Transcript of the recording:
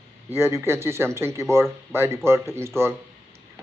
Here you can see Samsung keyboard by default install.